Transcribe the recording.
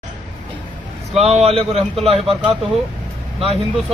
అస్సలాము అలైకుం రహమతుల్లాహి బరకాతుహు. నా హిందూ.